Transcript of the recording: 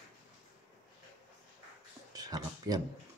Sarap yan.